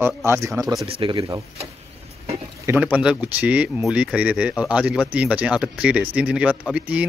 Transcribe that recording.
और आज दिखाना, थोड़ा सा डिस्प्ले करके दिखाओ। इन्होंने 15 गुच्छी मूली खरीदे थे और आज इनके बाद 3 बचे हैं। आफ्टर 3 डेज, 3 दिन के बाद अभी 3।